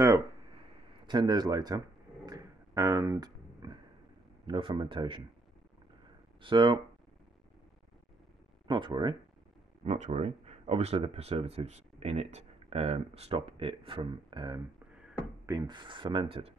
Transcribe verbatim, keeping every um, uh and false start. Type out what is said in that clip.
So, ten days later, and no fermentation. So, not to worry, not to worry. Obviously the preservatives in it um, stop it from um, being fermented.